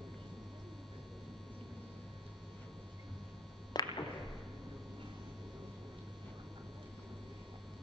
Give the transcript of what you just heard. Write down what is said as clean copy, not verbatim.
(no speech)